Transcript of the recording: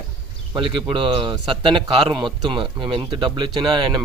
మళ్ళీ ఇప్పుడు సత్తనే కారు మొత్తం మేము ఎంత డబ్బులు ఇచ్చినా ఆయన.